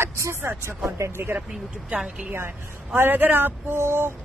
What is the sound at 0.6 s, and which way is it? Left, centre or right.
Speech, right.